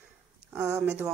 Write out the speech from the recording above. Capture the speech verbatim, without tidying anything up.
மெதுவாக.